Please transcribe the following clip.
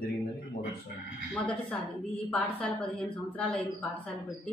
జరిగిందని మొదటిసారి. మొదటిసారి ఇది. ఈ పాఠశాల 15 సంవత్సరాలు అయింది పాఠశాల పెట్టి.